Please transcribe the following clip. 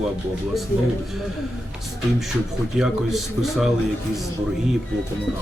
Або обласну з тим, щоб хоч якось списали якісь борги по комуналці.